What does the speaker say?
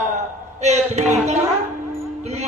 ए, तुम्ही म्हणता ना, तुम्ही.